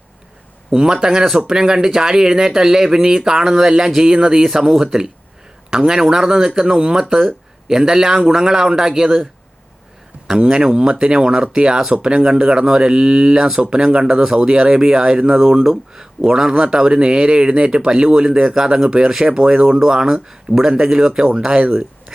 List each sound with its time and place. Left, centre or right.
0.7 s speech: centre
10.2 s speech: centre